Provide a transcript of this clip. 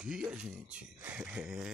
Dia, gente.